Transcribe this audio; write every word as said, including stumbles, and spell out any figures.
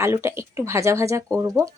আলুটা একটু ভাজা ভাজা করব।